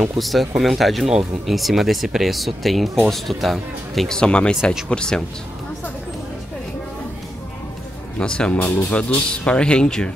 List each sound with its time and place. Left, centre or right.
0.1 s speech: centre
4.2 s speech: centre
8.2 s speech: centre